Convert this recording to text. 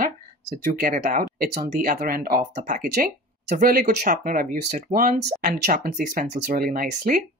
So do get it out. It's on the other end of the packaging. It's a really good sharpener. I've used it once and it sharpens these pencils really nicely.